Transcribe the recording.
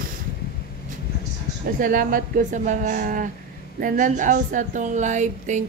Pasalamat ko sa mga nananaw sa atong live. Thank